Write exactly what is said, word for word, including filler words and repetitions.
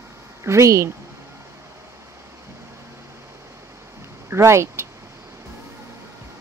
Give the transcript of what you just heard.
Read, write.